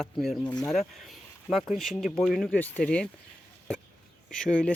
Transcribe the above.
Atmıyorum onları. Bakın şimdi boyunu göstereyim. Şöyle.